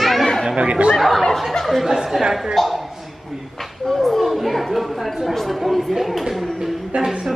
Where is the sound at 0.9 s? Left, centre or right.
Centre.